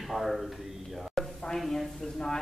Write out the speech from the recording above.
Part of the Finance does not.